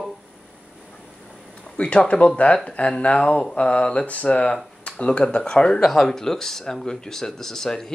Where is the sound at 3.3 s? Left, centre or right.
Centre.